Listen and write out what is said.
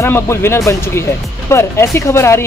मकबूल winner बन चुकी है। पर ऐसी खबर आ रही।